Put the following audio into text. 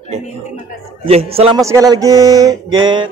Amin, terima kasih. Nggih, selamat sekali lagi. Nggih.